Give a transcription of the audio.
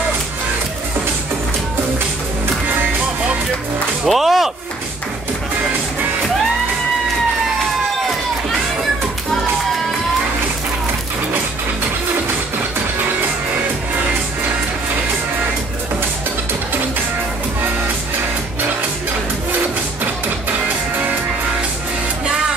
Walk!